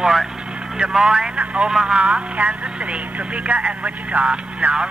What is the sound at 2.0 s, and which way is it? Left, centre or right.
Speech, right.